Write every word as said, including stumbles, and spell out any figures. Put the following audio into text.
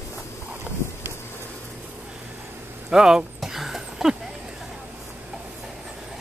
Uh-oh.